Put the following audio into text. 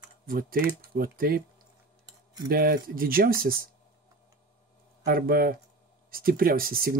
Va taip, va taip. Bet didžiausias arba stipriausias signalas.